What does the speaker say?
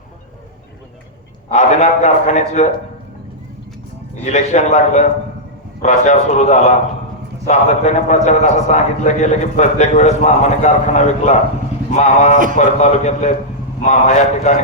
Adinath कारखान्याचं election लागलं, प्रचार सुरू झाला. सातत्याने प्रचारात असं सांगितलं गेलं की प्रत्येक वेळेस मामाने कारखाना विकला, मामा पर तालुक्यातले, मामा या ठिकाणी.